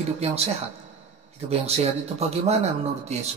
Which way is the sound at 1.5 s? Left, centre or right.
Right.